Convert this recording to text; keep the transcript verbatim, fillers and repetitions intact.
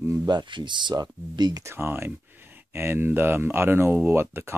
Batteries suck big time. And um, I don't know what the